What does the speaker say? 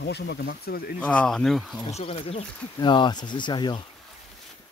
Haben wir schon mal gemacht, sowas Ähnliches? Ah, ne. Kannst du dich daran erinnern? Ja, das ist ja hier.